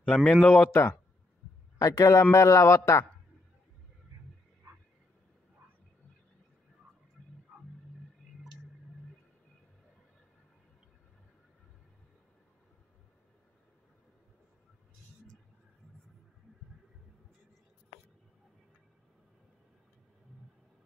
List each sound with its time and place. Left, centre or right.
0.0 s speech: centre
1.8 s a man's voice: left